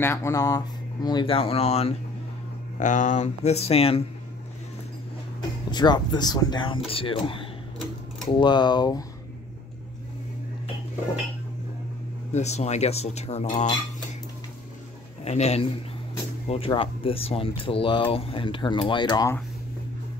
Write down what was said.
That one off. I'm gonna leave that one on. This fan, we'll drop this one down to low. This one I guess will turn off. And then we'll drop this one to low and turn the light off.